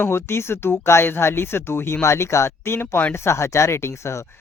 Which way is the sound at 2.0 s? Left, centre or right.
Left.